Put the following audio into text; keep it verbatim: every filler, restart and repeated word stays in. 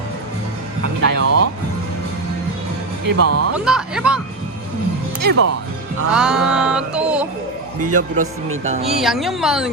갑니다요. 일 번. 온다! 일 번! 일 번. 아, 또 밀려불었습니다. 이 양념만.